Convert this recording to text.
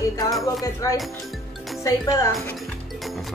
Y cada bloque trae 6 pedazos.